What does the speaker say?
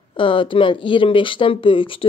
Deməli, 25-dən böyükdür.